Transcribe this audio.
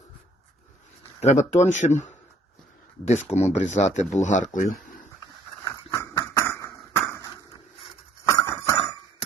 Треба тоншим диском обрізати болгаркою.